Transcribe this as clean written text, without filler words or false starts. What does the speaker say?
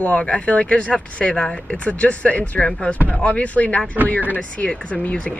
Vlog. I feel like I just have to say that. It's just an Instagram post, but obviously naturally you're gonna see it because I'm using